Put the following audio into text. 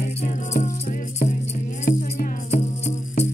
Soy el sueño y el soñado.